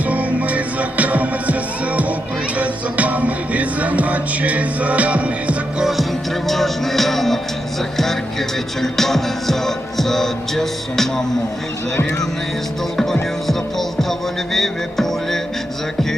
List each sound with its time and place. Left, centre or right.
0.1 s music: right
2.6 s music: right
6.5 s music: centre
13.5 s music: centre